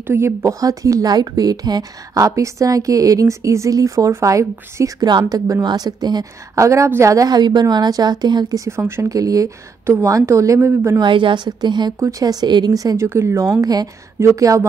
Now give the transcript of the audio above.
तो ये बहुत ही लाइट वेट हैं। आप इस तरह के इयररिंग्स इजीली 4, 5, 6 ग्राम तक बनवा सकते हैं। अगर आप ज़्यादा हैवी बनवाना चाहते हैं किसी फंक्शन के लिए तो 1 तोले में भी बनवाए जा सकते हैं। कुछ ऐसे इयररिंग्स हैं जो कि लॉन्ग हैं, जो कि आप